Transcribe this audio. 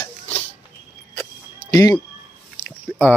Hi